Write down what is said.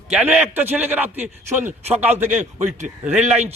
কেন একটা ছেলেকে রাত্রি সকাল থেকে ওই রেল লাইন।